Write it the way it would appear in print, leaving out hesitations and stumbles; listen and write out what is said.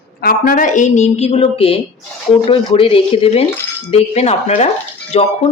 আপনারা এই নিমকিগুলোকে কৌটোয় ভরে রেখে দেবেন, দেখবেন আপনারা যখন।